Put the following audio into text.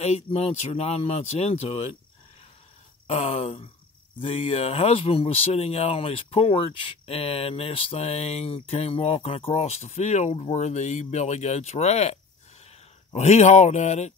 8 months or 9 months into it, the husband was sitting out on his porch, and this thing came walking across the field where the billy goats were at. Well, he hollered at it.